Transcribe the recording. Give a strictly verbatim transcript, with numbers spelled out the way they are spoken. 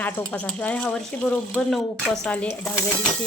आठ उपवास असतात. ह्या वर्षी बरोबर नऊ उपवास आले दहाव्या दिवशी.